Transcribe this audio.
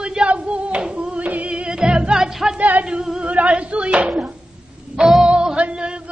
자고 내가 자대를 알 수 있나? 하늘.